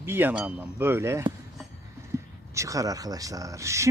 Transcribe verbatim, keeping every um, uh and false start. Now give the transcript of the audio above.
Bir yanağından böyle çıkar arkadaşlar. Şimdi